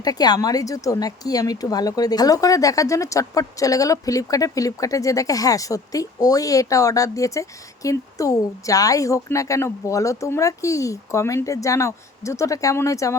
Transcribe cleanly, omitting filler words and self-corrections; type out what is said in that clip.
এটা কি আমারই জুতো না কি? আমি একটু ভালো করে দেখি। ভালো করে দেখার জন্য চটপট চলে গেল ফ্লিপকার্টে। ফ্লিপকার্টে যে দেখে হ্যাঁ সত্যি ওই এটা অর্ডার দিয়েছে। কিন্তু যাই হোক না কেন বলো তোমরা কি কমেন্টে জানাও জুতোটা কেমন হয়েছে। আমার।